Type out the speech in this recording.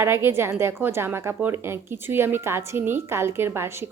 তার আগে দেখো জামা কাপড় কিছুই আমি কাচিনি, কালকের বাসি।